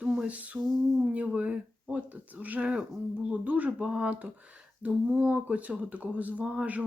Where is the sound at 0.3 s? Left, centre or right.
Right.